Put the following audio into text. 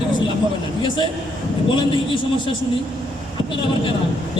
কিছু লাভ হবে না, ঠিক আছে? বলেন দেখি কি সমস্যা শুনি। আপনারা আবার কারা?